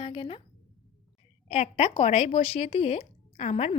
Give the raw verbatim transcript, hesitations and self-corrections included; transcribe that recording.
লাগে না। একটা কড়াই বসিয়ে দিয়ে আমার।